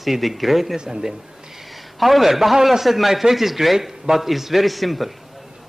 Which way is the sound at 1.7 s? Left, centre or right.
Centre.